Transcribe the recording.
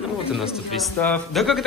Ну вот у нас тут весь staff. Да как это?